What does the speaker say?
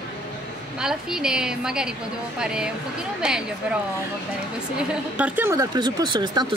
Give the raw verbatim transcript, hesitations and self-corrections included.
Ma alla fine magari potevo fare un pochino meglio, però va bene così. Partiamo dal presupposto che tanto